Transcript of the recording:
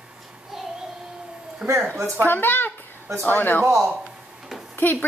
Come here. Let's find. Come back. Let's find your ball. Okay.